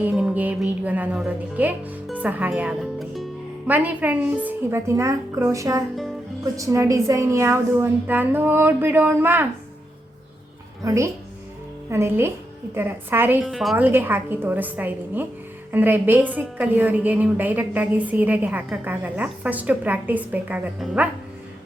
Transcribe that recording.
ನಿಮಗೆ ವಿಡಿಯೋನ ನೋಡೋದಕ್ಕೆ ಸಹಾಯ ಆಗುತ್ತೆ. ಬನ್ನಿ ಫ್ರೆಂಡ್ಸ್, ಇವತ್ತಿನ ಕ್ರೋಶ ಕುಚ್ಚಿನ ಡಿಸೈನ್ ಯಾವುದು ಅಂತ ನೋಡಿಬಿಡೋಣ. ನೋಡಿ, ನಾನಿಲ್ಲಿ ಈ ಥರ ಸ್ಯಾರಿ ಫಾಲ್ಗೆ ಹಾಕಿ ತೋರಿಸ್ತಾ ಇದ್ದೀನಿ. ಅಂದರೆ ಬೇಸಿಕ್ ಕಲಿಯೋರಿಗೆ ನೀವು ಡೈರೆಕ್ಟಾಗಿ ಸೀರೆಗೆ ಹಾಕೋಕ್ಕಾಗಲ್ಲ, ಫಸ್ಟು ಪ್ರಾಕ್ಟೀಸ್ ಬೇಕಾಗತ್ತಲ್ವ.